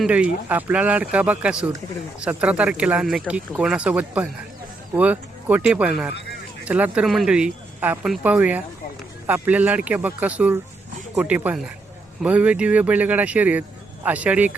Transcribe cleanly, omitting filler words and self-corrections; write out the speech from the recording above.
मंडळी, आपला लाडका बकासूर 17 तारखेला नक्की कोणासोबत पळणार व कोठे पळणार? चला तर मंडळी, आपण पाहूया आपल्या लाडक्या बकासूर कोठे पळणार. भव्य दिव्य बैलगाडा शर्यत आषाढी.